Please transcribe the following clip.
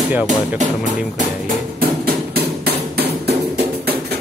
Fatehabad tractor मंडी में खड़ा है ये।